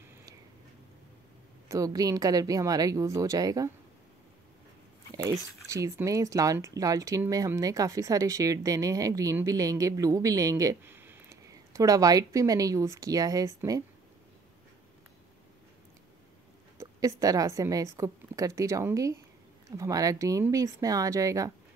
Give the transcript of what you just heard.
तो green colour भी हमारा यूज़ हो जाएगा इस चीज़ में। इस लालटीन में हमने काफ़ी सारे शेड देने हैं, ग्रीन भी लेंगे, ब्लू भी लेंगे, थोड़ा वाइट भी मैंने यूज़ किया है इसमें। तो इस तरह से मैं इसको करती जाऊंगी। अब हमारा ग्रीन भी इसमें आ जाएगा।